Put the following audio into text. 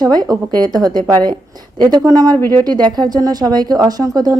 সবাই উপকৃত হতে পারে। এতক্ষণ আমার ভিডিওটি দেখার জন্য সবাইকে অসংখ্য ধন্যবাদ।